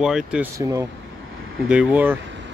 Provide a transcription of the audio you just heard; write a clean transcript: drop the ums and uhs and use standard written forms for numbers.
White as, you know, they were.